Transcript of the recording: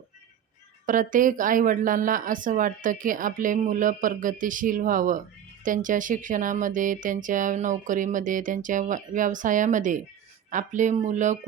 प्रत्येक आईवडिलांना असं वाटतं की आपले मुलं प्रगतिशील व्हावं, त्यांच्या शिक्षणामध्ये, त्यांच्या नोकरीमध्ये, त्यांच्या व्यवसायामध्ये आपले मुलं.